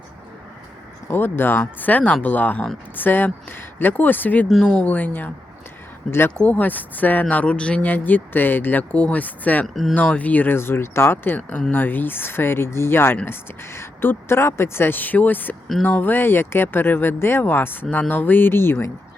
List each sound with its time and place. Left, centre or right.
1.0 s speech: left
4.4 s speech: centre
4.8 s speech: left
9.6 s speech: centre
9.9 s speech: centre